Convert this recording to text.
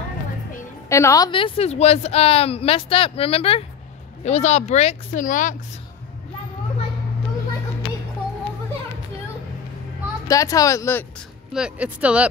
And all this was messed up, remember? It was all bricks and rocks. Yeah, there was like a big hole over there too. Mom. That's how it looked. Look, it's still up.